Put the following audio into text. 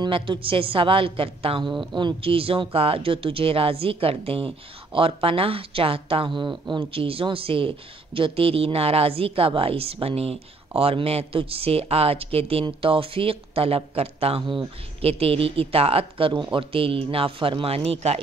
मैं तुझसे सवाल करता हूँ उन चीज़ों का जो तुझे राज़ी कर दें, और पनाह चाहता हूँ उन चीज़ों से जो तेरी नाराज़ी का बाइस बने, और मैं तुझसे आज के दिन तौफ़ीक़ तलब करता हूँ कि तेरी इताअत करूँ और तेरी नाफरमानी का।